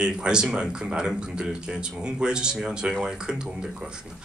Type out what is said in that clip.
관심만큼 많은 분들께 좀 홍보해 주시면 저희 영화에 큰 도움 될 것 같습니다.